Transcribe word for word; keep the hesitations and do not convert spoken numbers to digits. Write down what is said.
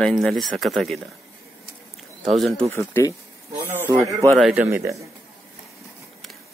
ರೇಂಜ್ನಲ್ಲಿ ಸಖತ್ತಾಗಿದೆ. Thousand two fifty super item ಇದೆ.